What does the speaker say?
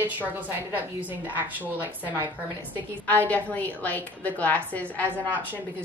Did struggle, so I ended up using the actual like semi-permanent stickies. I definitely like the glasses as an option because